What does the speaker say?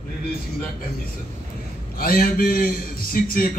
Reducing the emission. I have a 6 acre.